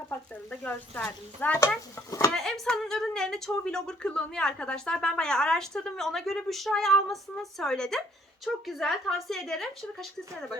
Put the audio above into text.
Kapaklarını da gösterdim zaten. Emsa'nın ürünlerini çoğu vlogger kullanıyor arkadaşlar. Ben bayağı araştırdım ve ona göre Büşra'ya almasını söyledim. Çok güzel, tavsiye ederim. Şimdi kaşık sesine de bakalım.